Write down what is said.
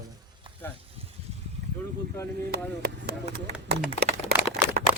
काय एवढं बोलतो आणि मी माझं थांबवतो.